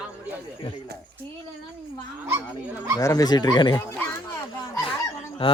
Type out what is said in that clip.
வேற பேசிட்டு இருக்கானுங்க.